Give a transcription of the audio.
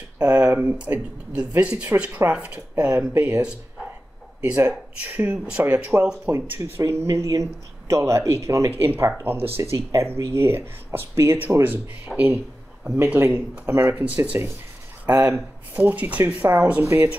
The visit for its craft beers is a $12.23 million economic impact on the city every year. That's beer tourism in a middling American city. 42,000 beer